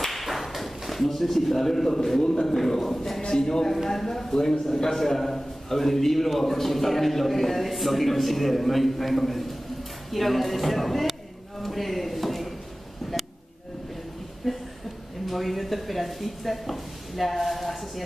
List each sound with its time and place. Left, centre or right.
0.0 s whip: centre
0.6 s a man's voice: centre
3.7 s a man's voice: centre
11.6 s a sound: centre
14.4 s a sound: centre
15.2 s speech: centre